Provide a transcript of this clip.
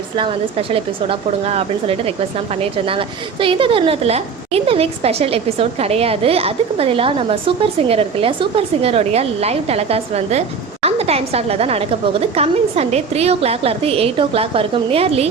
வந்து ஸ்பெஷல் எபிசோடாக போடுங்க அப்படின்னு சொல்லிட்டு ரெக்வஸ்ட்லாம் பண்ணிட்டு இருந்தாங்க. ஸோ இந்த தருணத்தில் இந்த week special episode கிடையாது. அதுக்கு பதிலாக நம்ம சூப்பர் சிங்கர் இருக்கு இல்லையா, சூப்பர் சிங்கருடைய லைவ் டெலிகாஸ்ட் வந்து அந்த டைம் ஸ்லாட்டில் தான் நடக்க போகுது. கம்மிங் சண்டே 3 ஓ கிளாக்ல இருந்து 8 ஓ கிளாக் வரைக்கும் நியர்லி.